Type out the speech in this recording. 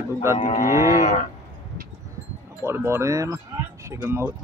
Do gado de Guiê, Borborema, chegando na outra.